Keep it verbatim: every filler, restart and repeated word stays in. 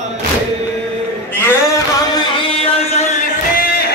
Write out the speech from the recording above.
ये गम ही अज़ल से।